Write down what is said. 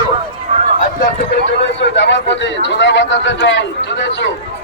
আস্তে আস্তে করে চলে এসো, যাবার পথে ছোলা বাতাসে জল চলে এসো।